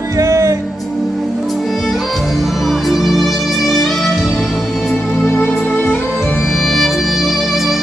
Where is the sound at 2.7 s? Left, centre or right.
Centre.